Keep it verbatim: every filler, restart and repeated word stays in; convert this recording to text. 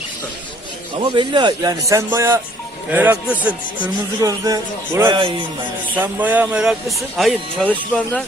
Ama belli yani sen bayağı meraklısın. Kırmızı gözde Burak. bayağı iyiyim ben yani. Sen bayağı meraklısın. Hayır, çalışmandan.